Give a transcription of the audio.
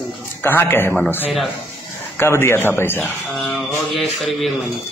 कहाँ के है मनोज? खैरा का। कब दिया था पैसा? हो गया करीब एक महीने।